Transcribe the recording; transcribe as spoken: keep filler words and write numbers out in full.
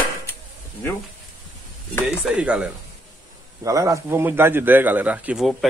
Viu? E é isso aí, galera. Galera, acho que vou mudar de ideia, galera. Acho que vou pegar.